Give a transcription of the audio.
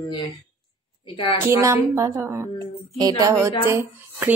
এটা কি নাম বলো? এটা হচ্ছে।